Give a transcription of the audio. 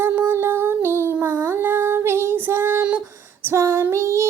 నీ మాల వేశాము స్వామి.